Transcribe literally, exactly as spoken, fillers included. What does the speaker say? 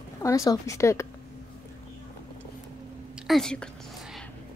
On a selfie stick. As you can see.